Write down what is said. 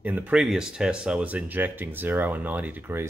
In the previous tests, I was injecting 0 and 90 degrees.